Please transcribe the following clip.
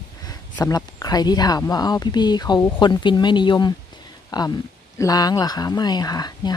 สำหรับใครที่ถามว่าอ้าวพี่บีเขาคนฟินไม่นิยม ล้างเหรอคะไม่ค่ะเนี่ย